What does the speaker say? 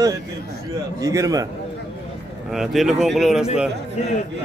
20. Ha, telefon qilaverasizlar.